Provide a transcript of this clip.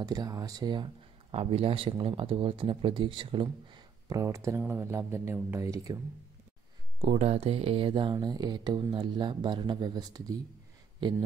അതിൽ ആശയ അഭിലാഷങ്ങളും അതുപോലെ തന്നെ പ്രതീക്ഷകളും പ്രവർത്തനങ്ങളുമെല്ലാം തന്നെ ഉണ്ടായിരിക്കും. കൂടാതെ ഏതാണ് ഏറ്റവും നല്ല ഭരണ വ്യവസ്ഥിതി എന്നും.